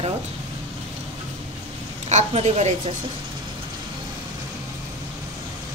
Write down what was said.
आहोत. आतमध्ये भरायचं असं.